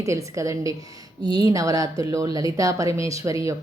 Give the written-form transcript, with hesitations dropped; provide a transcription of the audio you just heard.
తెలుసు కదండి, ఈ నవరాత్రుల్లో లలితా పరమేశ్వరి యొక్క